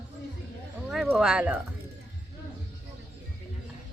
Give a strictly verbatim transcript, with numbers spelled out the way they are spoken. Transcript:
โอ้ยบ่ว่าเหรอ